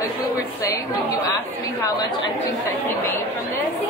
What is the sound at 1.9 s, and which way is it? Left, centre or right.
Speech, centre.